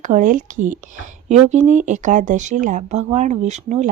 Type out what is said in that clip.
कळेल की योगिनी एकादशीला भगवान विष्णूला.